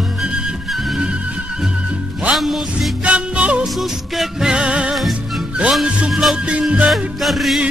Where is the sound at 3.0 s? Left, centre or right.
Centre.